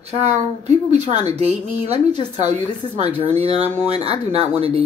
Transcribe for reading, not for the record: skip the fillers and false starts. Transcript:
Child, people be trying to date me. Let me just tell you, this is my journey that I'm on. I do not want to date.